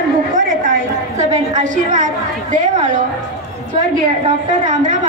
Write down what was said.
भूको रेताणी सबेन आशीर्वाद देवाळो स्वर्गीय डॉक्टर रामराव।